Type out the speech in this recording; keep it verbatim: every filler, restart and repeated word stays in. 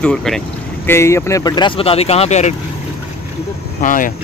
दूर खड़े कि अपने एड्रेस बता दी कहाँ पे। हाँ यार।